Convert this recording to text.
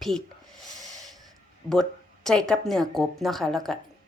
พริกบดใส่กับเนื้อกบเนาะค่ะ แล้วก็